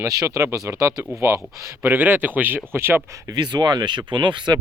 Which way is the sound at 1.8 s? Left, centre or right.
Right.